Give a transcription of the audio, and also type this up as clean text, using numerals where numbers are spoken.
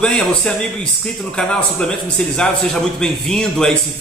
Bem, a você amigo inscrito no canal Suplementos Micelizados, seja muito bem-vindo a esse